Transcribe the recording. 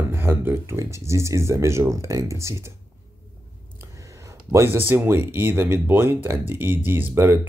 120. This is the measure of the angle theta. By the same way, E the midpoint and ED is parallel.